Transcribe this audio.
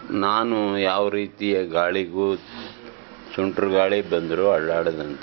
ನಾನು ಯಾವ ರೀತಿಯ ಗಾಳಿಗೂ ಸುಂಟ್ರ ಗಾಳಿ ಬಂದರೂ ಅಲ್ಲಾಡದಂಥ.